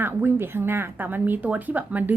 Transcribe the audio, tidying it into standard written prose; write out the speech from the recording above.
วิ่งไปข้างหน้า แต่มันมีตัวที่แบบมันดึง